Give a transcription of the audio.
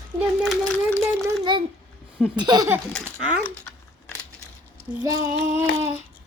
No, no, no, no, no, no, no. And there.